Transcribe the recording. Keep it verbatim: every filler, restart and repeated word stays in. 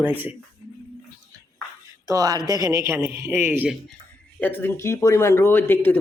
ঘুরাইছে। তো আর দেখেন এখানে এই যে এতদিন কি পরিমাণ রোদ দেখতে।